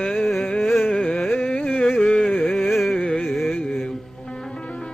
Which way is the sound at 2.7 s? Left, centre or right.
Centre.